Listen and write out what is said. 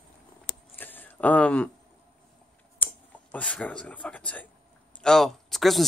I forgot what I was gonna fucking say. Oh, it's Christmas.